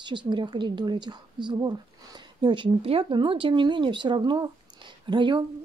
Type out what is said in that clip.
Честно говоря, ходить вдоль этих заборов не очень приятно, но, тем не менее, все равно район.